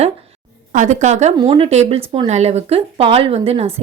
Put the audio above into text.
அதுக்காக 3 table spoon அளவுக்கு பால் வந்து நான்